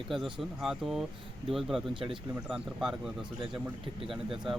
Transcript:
एकच असून हा तो दिवसभरातून 40 किलोमीटर अंतर पार करत असतो. त्याच्यामुळे ठिकठिकाणी त्याचा.